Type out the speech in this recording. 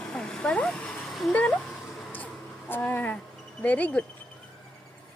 Very good.